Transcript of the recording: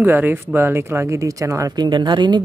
Gue Arif, balik lagi di channel Arif King, dan hari ini